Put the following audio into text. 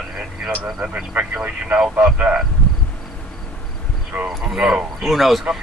And you know, there's speculation now about that. So who knows? Who knows?